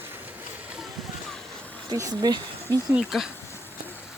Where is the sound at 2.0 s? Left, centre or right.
Right.